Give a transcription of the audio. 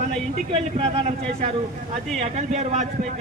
తన ఇంటికి వెళ్ళి ప్రదానం చేశారు. అది అటల్ బిహారీ వాజ్పేయి.